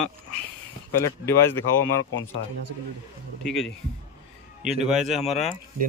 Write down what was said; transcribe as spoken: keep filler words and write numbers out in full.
पहले डिवाइस दिखाओ हमारा कौन सा है। ठीक है जी, ये डिवाइस है हमारा।